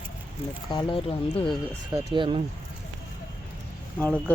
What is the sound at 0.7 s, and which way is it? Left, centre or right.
Speech, left.